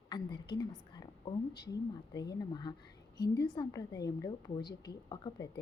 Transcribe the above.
అందరికీ నమస్కారం. ఓం శ్రీ మాత్రేయ నమః. హిందూ సంప్రదాయంలో పూజకి ఒక ప్రత్యేక.